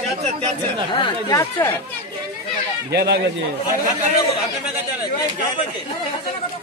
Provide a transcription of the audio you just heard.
घ्या लागले.